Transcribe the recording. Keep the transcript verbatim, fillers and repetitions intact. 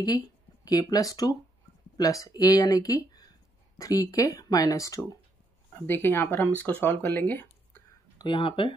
कि k plus two plus a यानी कि थ्री के माइनस टू। अब देखिए यहाँ पर हम इसको सॉल्व कर लेंगे, तो यहाँ पर।